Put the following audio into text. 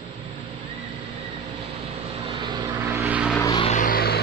(no speech)